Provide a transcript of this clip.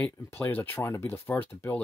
And players are trying to be the first to build a